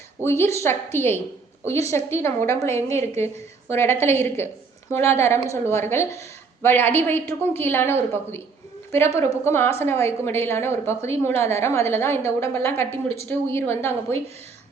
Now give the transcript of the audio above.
உயிர் சக்தி நம்ம உடம்புல எங்கே இருக்குது? ஒரு இடத்துல இருக்குது. மூலாதாரம்னு சொல்லுவார்கள். அடி வயிற்றுக்கும் கீழான ஒரு பகுதி, பிறப்புறுப்புக்கும் ஆசன வாய்க்கும் இடையிலான ஒரு பகுதி மூலாதாரம். அதில் தான் இந்த உடம்பெல்லாம் கட்டி முடிச்சுட்டு உயிர் வந்து அங்கே போய்.